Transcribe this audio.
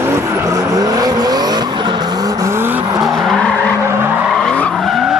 (no speech)